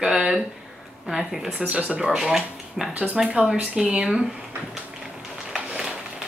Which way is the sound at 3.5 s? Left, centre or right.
Centre.